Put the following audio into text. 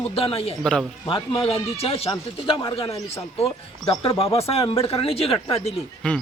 मुद्दा नाही आहे. महात्मा गांधीच्या शांततेच्या मार्गाने आम्ही चालतो. डॉक्टर बाबासाहेब आंबेडकरांनी जी घटना दिली.